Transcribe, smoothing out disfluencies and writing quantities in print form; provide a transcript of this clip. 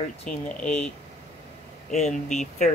13-8 in the third.